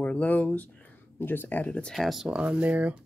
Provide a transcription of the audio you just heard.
Lows, and just added a tassel on there.